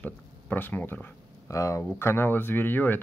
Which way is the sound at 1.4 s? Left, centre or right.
Left.